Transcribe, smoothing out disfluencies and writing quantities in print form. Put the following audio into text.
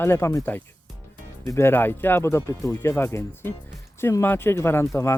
Ale pamiętajcie, wybierajcie albo dopytujcie w agencji, czy macie gwarantowane.